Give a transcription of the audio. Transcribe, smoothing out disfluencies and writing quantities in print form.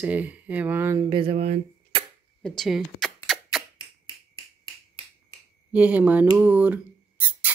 हैवान बेज़बान अच्छे हैं। ये है मानूर।